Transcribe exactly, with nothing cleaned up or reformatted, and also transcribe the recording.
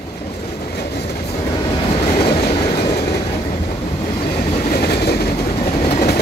(no speech)